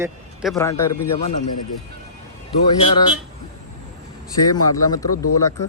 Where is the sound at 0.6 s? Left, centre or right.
Centre.